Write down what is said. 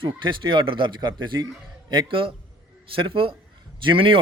جھوٹے سٹے آرڈر درج کرتے سی۔ اک صرف ضمنی۔